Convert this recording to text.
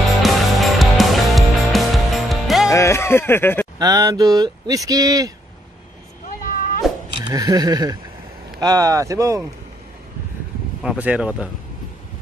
And whiskey. Ah, Sibong. Mga pasero ko to.